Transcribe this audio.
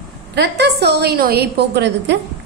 இரத்த சோகை நோயை போக்குறதுக்கு.